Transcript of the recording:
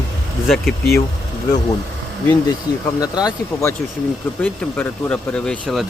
Закипів двигун. Він десь їхав на трасі, побачив, що він кипить, температура перевищила.